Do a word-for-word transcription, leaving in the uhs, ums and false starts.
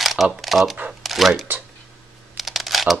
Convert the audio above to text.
Up, up, right. Up.